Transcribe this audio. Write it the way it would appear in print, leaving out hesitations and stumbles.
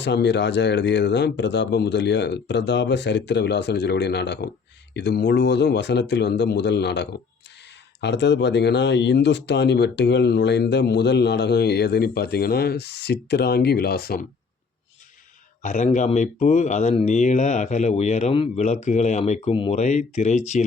சாமி ராஜா எழுதியது தான் பிரதாப சரித்திர விலாசம்னு சொல்லக்கூடிய நாடகம். இது முழுவதும் வசனத்தில் வந்த முதல் நாடகம். அடுத்தது பார்த்திங்கன்னா இந்துஸ்தானி மெட்டுகள் நுழைந்த முதல் நாடகம் எதுன்னு பார்த்தீங்கன்னா சித்ராங்கி விலாசம். அரங்க அமைப்பு, அதன் நீள அகல உயரம், விளக்குகளை அமைக்கும் முறை, திரைச்சீலை.